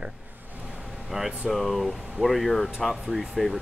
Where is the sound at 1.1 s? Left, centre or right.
Centre.